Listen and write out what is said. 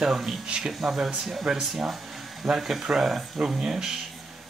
Tell Me, świetna wersja. Like a Prayer również.